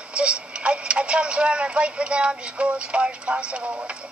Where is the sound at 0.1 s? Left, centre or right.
Right.